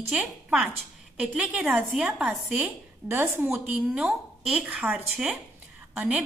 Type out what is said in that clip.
નીચે 5. એટલે કે રાઝિયા પાસે 10 મોતીનો એક હાર છે અને